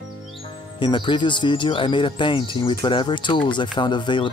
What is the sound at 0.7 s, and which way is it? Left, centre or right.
Speech, centre.